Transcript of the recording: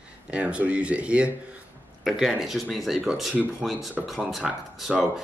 So use it here. Again, it just means that you've got 2 points of contact. So